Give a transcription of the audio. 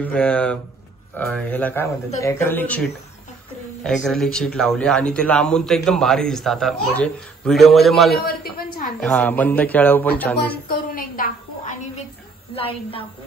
ह्याला काय म्हणतात, acrylic sheet, acrylic sheet लावली आणि ते लांबून तर एकदम भारी दिसतं. आता म्हणजे व्हिडिओ मध्ये मला वरती पण छान. हा, बंद केल्यावर पण छान दिसत. बंद करून एक दाखवू आणि विथ लाईट दाखवू.